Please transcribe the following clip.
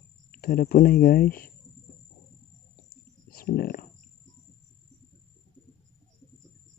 Itu ada punai guys. Bismillahirrahmanirrahim.